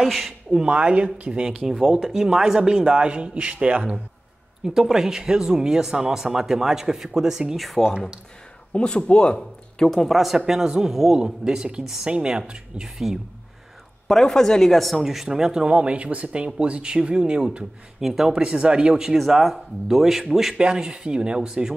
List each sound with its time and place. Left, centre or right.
0.0 s speech: centre
0.7 s speech: right
1.7 s speech: centre; by 3.7 s right
4.6 s speech: centre
7.5 s speech: centre
8.7 s speech: left
9.8 s speech: centre
10.4 s speech: centre
12.8 s speech: centre
14.0 s speech: centre
15.6 s speech: right; by 18.4 s centre
18.4 s speech: right
19.1 s speech: centre
20.5 s speech: centre